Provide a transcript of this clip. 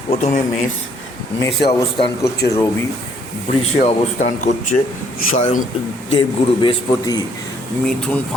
প্রথমে মেষে অবস্থান করছে রবি, বৃষে অবস্থান করছে স্বয়ং দেবগুরু বৃহস্পতি, মিথুন।